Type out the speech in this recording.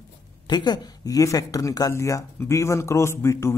ठीक है, ये फैक्टर निकाल लिया। B1 cross B2 भी।